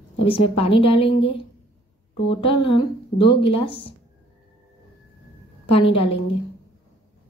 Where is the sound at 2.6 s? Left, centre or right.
Left.